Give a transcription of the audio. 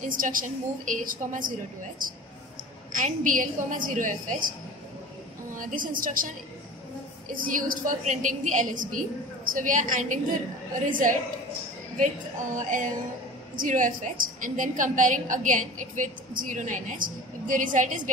Instruction move h, 02h and BL, 0fh. This instruction is used for printing the LSB. So we are ANDing the result with 0fh and then comparing again it with 09h. If the result is